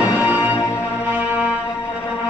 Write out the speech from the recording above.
(no speech)